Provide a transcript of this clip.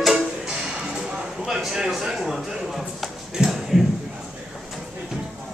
We'll make Shane sing one too while he's standing here.